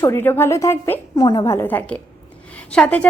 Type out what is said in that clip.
শরীরও ভালো থাকবে, মনও ভালো থাকে। সাথে।